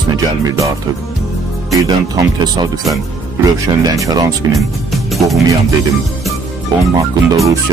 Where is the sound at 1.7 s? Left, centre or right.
Centre.